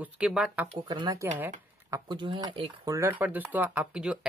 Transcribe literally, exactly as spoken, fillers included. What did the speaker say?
उसके बाद आपको करना क्या है, आपको जो है एक होल्डर पर दोस्तों आपकी जो।